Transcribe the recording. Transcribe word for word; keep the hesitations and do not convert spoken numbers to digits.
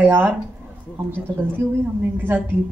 यार हमसे तो गलती हो गई, हमने इनके साथ।